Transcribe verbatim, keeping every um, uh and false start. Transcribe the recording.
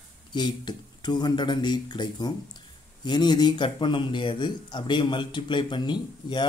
eight two hundred and eight கிடைக்கும். இனி இதையும் கட் பண்ண முடியாது, அப்படியே மல்டிப்ளை பண்ணி.